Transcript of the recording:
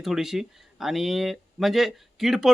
थोडीशी आणि म्हणजे कीड.